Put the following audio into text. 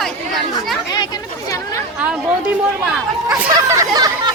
আর বৌদি মোর মা।